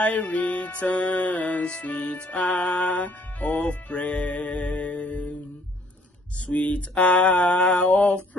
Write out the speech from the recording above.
Return, sweet hour of prayer. Sweet hour of